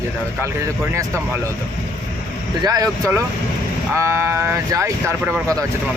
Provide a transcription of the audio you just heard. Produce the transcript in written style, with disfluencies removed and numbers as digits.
যেতে হবে। কালকে যদি করে নিয়ে আসতাম ভালো হতো। তো যাই হোক, চলো যাই, তারপরে আবার কথা হচ্ছে তোমাদের।